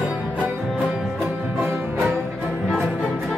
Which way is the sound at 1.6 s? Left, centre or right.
Right.